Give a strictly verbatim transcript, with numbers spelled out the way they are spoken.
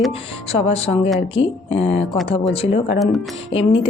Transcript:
সবার সঙ্গে আর কি কথা বলছিল, কারণ এমনিতে।